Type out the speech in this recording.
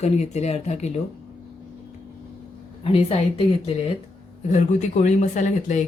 Chicken घेतलेले अर्धा kilo आणि साहित्य घेतलेले आहेत. घरगुती कोळी मसाला घेतला 1.